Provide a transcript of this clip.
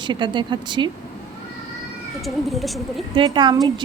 সেটা দেখাচ্ছি। তো চলুন ভিডিওটা শুরু করি। তো এটা আমি।